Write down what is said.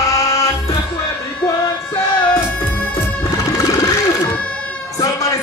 That's where me go and say. Somebody.